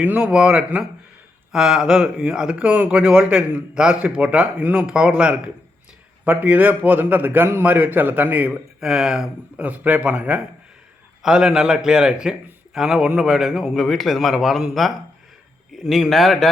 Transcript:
இன்னும் ஓவர் ஆச்சுன்னா, அதாவது அதுக்கும் கொஞ்சம் வோல்டேஜ் ஜாஸ்தி போட்டால் இன்னும் பவர்லாம் இருக்குது. பட் இதே போதுன்ட்டு அந்த கன் மாதிரி வச்சு அதில் தண்ணி ஸ்ப்ரே பண்ணாங்க. அதில் நல்லா கிளியர் ஆகிடுச்சு. ஆனால் ஒன்றும் பயப்படாதீங்க. உங்கள் வீட்டில் இது மாதிரி வளர்ந்தால் நீங்கள் நேராக.